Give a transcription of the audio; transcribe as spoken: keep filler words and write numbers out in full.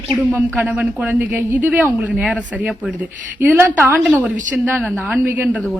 குடும்பம், கணவன், குழந்தைங்க, இதுவே அவங்களுக்கு நேரம் சரியா போயிடுது. இதெல்லாம் தாண்டின ஒரு விஷயம் தான் அந்த ஆன்மீகன்றது.